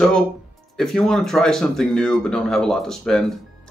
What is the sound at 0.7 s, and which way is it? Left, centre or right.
Speech, centre.